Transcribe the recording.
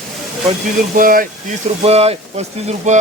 25 रुपये, 30 रुपये, 35 रुपये.